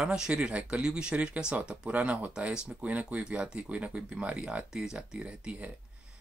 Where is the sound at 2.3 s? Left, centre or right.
Centre.